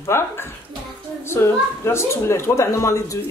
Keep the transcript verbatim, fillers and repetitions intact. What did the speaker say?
Back. So just two left. What I normally do.